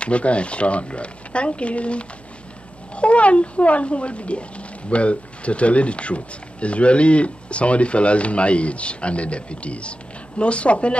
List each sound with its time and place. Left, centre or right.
0.0 s speech: left